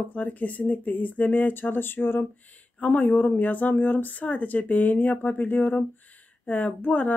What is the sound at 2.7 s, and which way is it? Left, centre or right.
Speech, left.